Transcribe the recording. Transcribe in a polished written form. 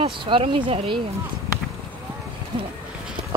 Waarom is het regent?